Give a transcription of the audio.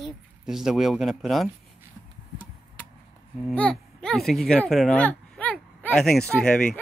This is the wheel we're going to put on. You think you're going to put it on? I think it's too heavy.